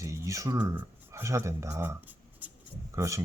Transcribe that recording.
이수를 하셔야 된다. 그러신.